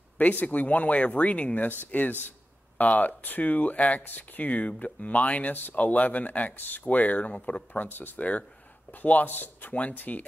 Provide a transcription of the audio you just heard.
Basically, one way of reading this is 2x cubed minus 11x squared, I'm going to put a parenthesis there, plus 20.